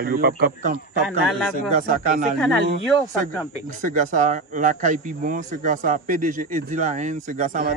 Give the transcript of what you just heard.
Yo pap kanpe. Se gras a kanal yo, se gras a Lakay Pi Bon, se gras a PDG Eddy Lahaine, se gras a.